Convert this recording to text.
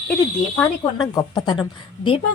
ఇది దీపానికి ఉన్న గొప్పతనం. దీపం.